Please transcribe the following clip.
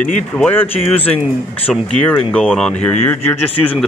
Why aren't you using some gearing going on here? You're just using the